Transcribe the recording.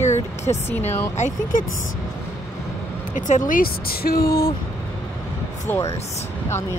Weird casino. I think it's at least 2 floors on the